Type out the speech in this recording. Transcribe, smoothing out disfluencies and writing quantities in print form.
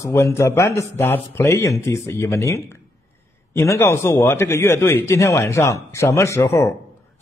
When the band starts playing this evening? 你能告诉我这个乐队今天晚上什么时候？